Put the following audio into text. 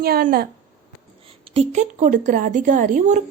யானை. டிக்கெட் கொடுக்கிற அதிகாரி ஒரு